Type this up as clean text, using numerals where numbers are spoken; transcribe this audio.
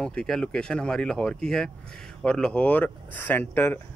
ठीक है। लोकेशन हमारी लाहौर की है और लाहौर सेंटर।